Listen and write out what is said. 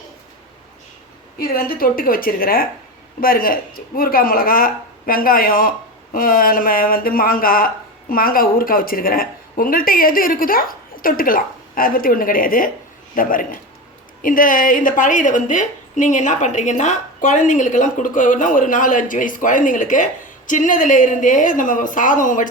இது வந்து தொட்டுக்க வச்சுருக்கிறேன் பாருங்கள். ஊறுகாய் மிளகா, வெங்காயம், நம்ம வந்து மாங்காய் ஊறுகாய் வச்சுருக்கிறேன். உங்கள்கிட்ட எது இருக்குதோ தொட்டுக்கலாம், அதை பற்றி ஒன்றும் கிடையாது. இதை பாருங்கள், இந்த பழைய இதை வந்து நீங்கள் என்ன பண்ணுறீங்கன்னா குழந்தைங்களுக்கெல்லாம் கொடுக்கணும்னா ஒரு 4-5 வயசு குழந்தைங்களுக்கு சின்னதில் இருந்தே நம்ம சாதம் வடிச்சு.